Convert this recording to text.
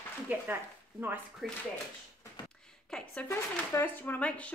to get that nice crisp edge. Okay, so first things first, you want to make sure